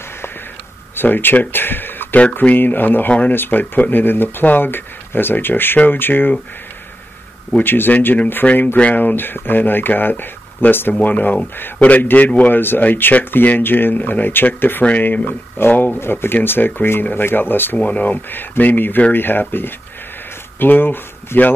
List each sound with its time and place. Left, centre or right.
0.9 s speech: left
7.6 s speech: left
8.4 s speech: centre
8.7 s a man's voice: left
12.5 s speech: left
20.5 s speech: left